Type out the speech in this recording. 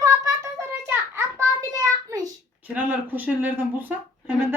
Papatya ablam bile yapmış. Kenarları köşelerden bulsan hemen de.